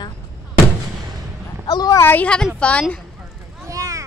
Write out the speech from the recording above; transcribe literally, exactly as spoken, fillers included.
Alora, are you having fun? Yeah.